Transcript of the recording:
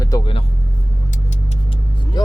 ไม่ตกเลยเนาะ